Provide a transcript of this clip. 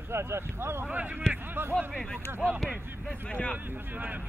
Opet, opet!